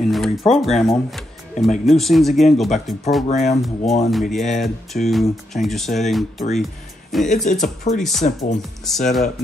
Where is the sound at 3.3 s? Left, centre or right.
Left.